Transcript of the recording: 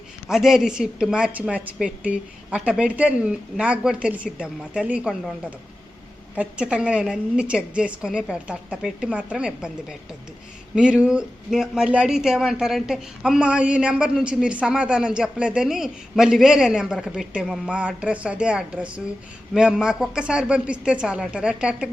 అదే రిసిప్ట్ మార్చి మార్చి పెట్టి అట్ట పెడితే నాకు కూడా తెలిసిద్దమ్మా, తెలియకుండా ఉండదు. ఖచ్చితంగా నేను అన్నీ చెక్ చేసుకునే పెడతా. అట్ట పెట్టి మాత్రం ఇబ్బంది పెట్టొద్దు. మీరు మళ్ళీ అడిగితే ఏమంటారంటే, అమ్మ ఈ నెంబర్ నుంచి మీరు సమాధానం చెప్పలేదని మళ్ళీ వేరే నెంబర్కి పెట్టామమ్మా, అడ్రస్ అదే అడ్రస్సు, మేము మాకు ఒక్కసారి పంపిస్తే చాలంటారు. అట్ట.